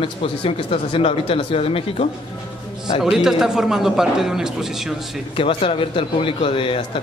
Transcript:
Exposición que estás haciendo ahorita en la Ciudad de México. Aquí, ahorita está formando parte de una exposición, sí. Que va a estar abierta al público de hasta